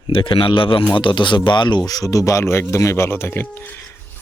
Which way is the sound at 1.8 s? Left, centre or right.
Left.